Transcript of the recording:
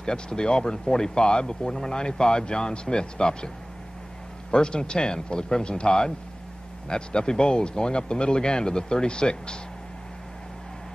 Gets to the Auburn 45 before number 95, John Smith, stops him. 1st and 10 for the Crimson Tide. And that's Duffy Bowles going up the middle again to the 36.